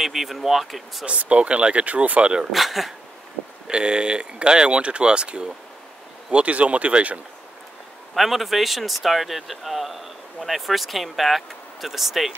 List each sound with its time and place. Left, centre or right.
0.0 s speech: centre
1.0 s speech: right
2.5 s speech: centre
3.7 s speech: right
8.1 s speech: centre